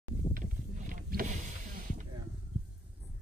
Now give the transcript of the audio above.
We don't want you to. Yeah.